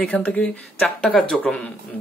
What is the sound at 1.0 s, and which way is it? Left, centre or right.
Speech, centre.